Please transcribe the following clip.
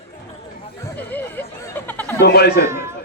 Dombale sir.